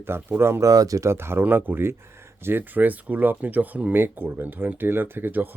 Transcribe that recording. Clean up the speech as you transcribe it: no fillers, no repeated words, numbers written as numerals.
তারপর আমরা যেটা ধারণা করি যে ড্রেসগুলো আপনি যখন মেক করবেন, ধরেন টেলার থেকে যখন